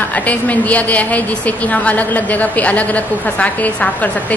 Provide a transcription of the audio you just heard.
Attachment दिया गया है, जिससे कि हम अलग अलग जगह पे अलग अलग को फंसा के साफ कर सकते हैं।